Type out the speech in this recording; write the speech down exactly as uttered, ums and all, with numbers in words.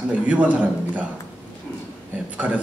상당히 위험한 사람입니다. 예, 북한에서.